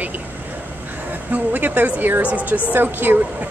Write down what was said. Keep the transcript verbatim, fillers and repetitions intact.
Look at those ears. He's just so cute.